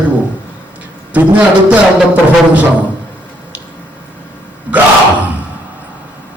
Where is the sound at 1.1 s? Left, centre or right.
Centre.